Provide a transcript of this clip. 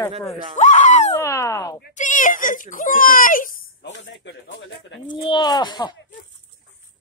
First. Wow! Jesus Christ! Wow!